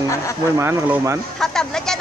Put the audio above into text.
មួយម៉ាន1គីឡូម៉ាន ថតតែម្លិច។